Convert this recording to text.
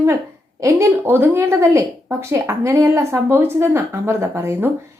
എന്നിൽ ഒതുങ്ങേണ്ടതല്ലേ? പക്ഷെ അങ്ങനെയല്ല സംഭവിച്ചതെന്ന് അമൃത പറയുന്നു.